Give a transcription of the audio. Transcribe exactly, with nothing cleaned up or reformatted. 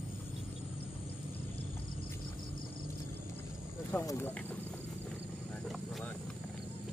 Xong rồi.